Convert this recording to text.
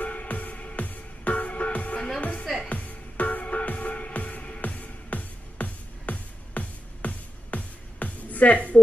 Another set. Set 4.